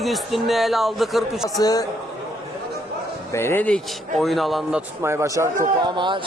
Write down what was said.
Üstünlüğü ele aldı 43'sı. Benedik oyun alanında tutmayı başardı topu ama.